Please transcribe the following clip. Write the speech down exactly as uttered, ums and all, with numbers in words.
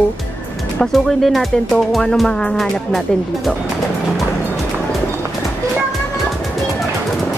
Pasukin din natin to kung ano mahahanap natin dito.